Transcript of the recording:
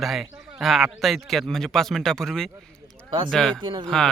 आहे. हा, आत्ता इतक्यात म्हणजे 5 मिनिटापूर्वी. 5 नाही, 3च. हा.